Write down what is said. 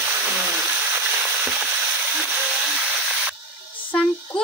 Sangkut.